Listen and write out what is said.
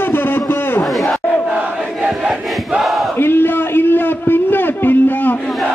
തുറക്കൂ. ഇല്ല ഇല്ല, പിന്നോട്ടില്ല.